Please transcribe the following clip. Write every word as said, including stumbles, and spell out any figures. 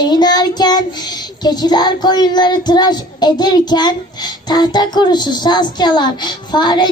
İnerken, keçiler koyunları tıraş ederken, tahta kurusu saz çalar, fare.